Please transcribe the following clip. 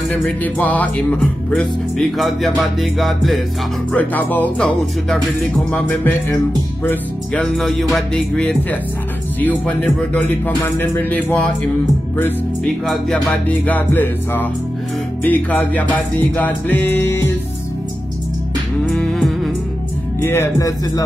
Them really want him press because your body God bless. Right about now, should I really come and make me impress? Girl, know you are the greatest. See you on the road, only come and them really want him press because your body God bless. Because your body God bless. Yeah, blessed love.